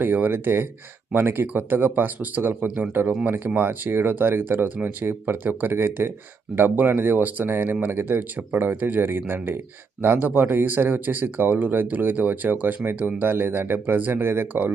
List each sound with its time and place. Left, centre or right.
0.0 s speech: right